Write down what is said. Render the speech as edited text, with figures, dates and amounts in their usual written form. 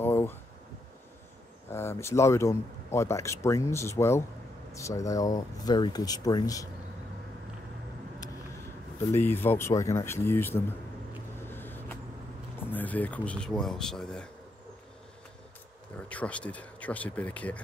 Oil. It's lowered on Eibach springs as well, so they are very good springs. I believe Volkswagen actually used them on their vehicles as well, so they're a trusted bit of kit.